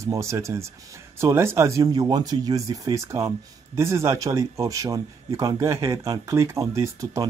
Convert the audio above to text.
More settings. So let's assume you want to use the face cam. This is actually option. You can go ahead and click on this to turn.